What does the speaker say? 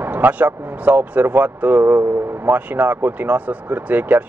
Așa cum s-a observat, mașina a continuat să scârțâie chiar.